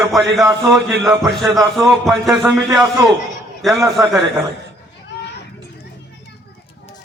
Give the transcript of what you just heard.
पालिका असो, जिल्हा परिषद असो, पंचायत समिती असो, त्यांना सहकार्य करायचे.